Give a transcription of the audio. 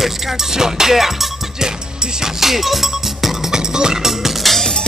Es canción, yeah, dice así.